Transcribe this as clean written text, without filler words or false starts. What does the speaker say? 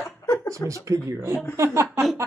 It's Miss Piggy, right?